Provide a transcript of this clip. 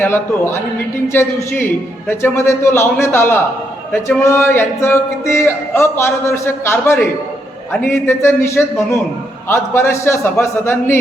तो आणि मीटिंगच्या दिवशी त्याच्यामध्ये तो लावण्यात आला. त्याच्यामुळं यांचं किती अपारदर्शक कारभार आहे आणि त्याचा निषेध म्हणून आज बऱ्याचशा सभासदांनी.